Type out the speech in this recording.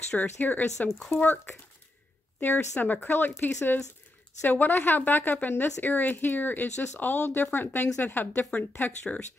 Here is some cork. There's some acrylic pieces. So what I have back up in this area here is just all different things that have different textures.